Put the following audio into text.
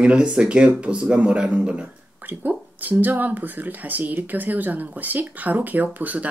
했어요. 개혁 보수가 뭐라는 거는. 그리고 진정한 보수를 다시 일으켜 세우자는 것이 바로 개혁 보수다.